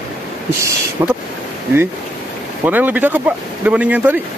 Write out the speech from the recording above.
Ih, mantap. Ini warnanya lebih cakep, Pak, dibanding yang tadi.